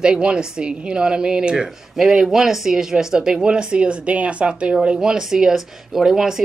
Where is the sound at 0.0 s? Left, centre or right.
Centre.